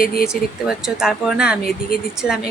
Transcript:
দিয়েছি, দেখতে পাচ্ছ। তারপর না আমি এদিকে দিচ্ছিলাম।